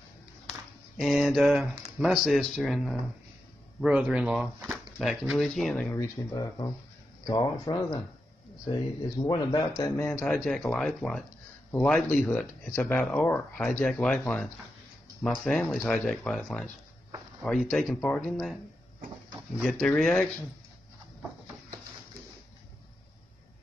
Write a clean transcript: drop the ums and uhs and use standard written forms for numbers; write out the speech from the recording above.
And my sister and brother-in-law back in Louisiana can reach me by phone. Call in front of them. See, it's more than about that man's hijacked livelihood. It's about our hijacked lifelines. My family's hijacked lifelines. Are you taking part in that? You get their reaction.